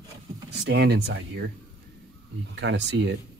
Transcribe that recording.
Stand inside here. You can kind of see it.